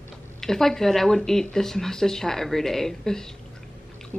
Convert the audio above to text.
If I could, I would eat the samosa chaat every day. It's